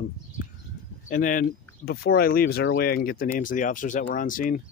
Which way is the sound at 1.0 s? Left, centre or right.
Left.